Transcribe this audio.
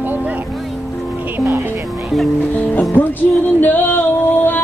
Oh, look. Came up, didn't they? I want you to know.